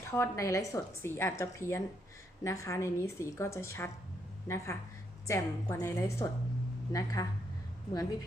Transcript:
ทอดในไลฟ์สดสีอาจจะเพี้ยนนะคะ ในนี้สีก็จะชัดนะคะ แจ่มกว่าในไลฟ์สดนะคะ เหมือนพี่